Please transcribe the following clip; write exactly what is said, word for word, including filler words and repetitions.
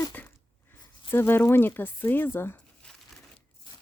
Це Вероніка Сиза.